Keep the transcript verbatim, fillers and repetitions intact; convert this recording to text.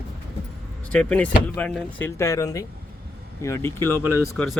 Stepney సిల్ బండి, సిల్ tyre ఉంది. ఇక డిక్కీ లోపల చూసుకోరు.